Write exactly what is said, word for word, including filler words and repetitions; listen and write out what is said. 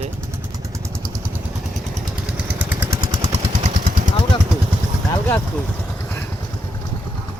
তাল গাছ কই? তাল গাছ কই?